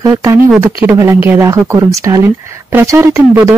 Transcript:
தனி ஒதுக்கீடு வழங்கியதாக கூறும் ஸ்டாலின், பிரச்சாரத்தின் போது